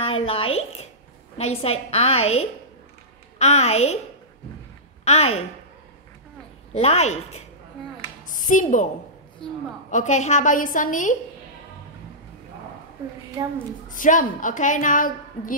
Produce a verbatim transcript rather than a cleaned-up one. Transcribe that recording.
I like. Now you say I, I, I like. Simple. Simple. Okay, how about you, Sunny? Drum. Drum. Okay, now you.